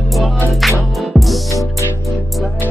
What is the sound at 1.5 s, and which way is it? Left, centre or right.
Music, left.